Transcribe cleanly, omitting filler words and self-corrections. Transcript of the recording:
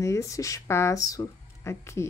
Nesse espaço aqui.